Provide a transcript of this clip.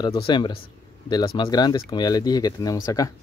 Otras dos hembras, de las más grandes, como ya les dije, que tenemos acá.